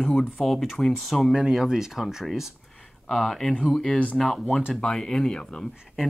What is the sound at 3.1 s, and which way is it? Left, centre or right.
Speech, centre.